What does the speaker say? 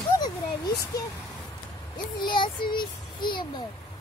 Буду дровишки из лесу везти.